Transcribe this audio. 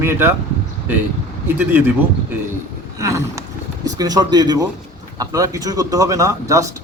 এটা এই ইতে দিয়ে দিব, এই স্ক্রিনশট দিয়ে দিব। আপনারা কিছুই করতে হবে না, জাস্ট।